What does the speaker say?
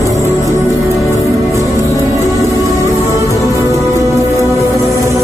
(no speech)